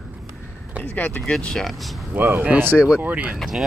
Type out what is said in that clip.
He's got the good shots. Whoa. Let's see what. Accordion. Yeah.